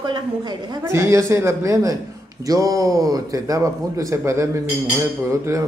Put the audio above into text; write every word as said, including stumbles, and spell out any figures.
Con las mujeres, ¿es verdad? Sí, yo sé la plena. Yo estaba a punto de separarme de mi mujer, por otro día.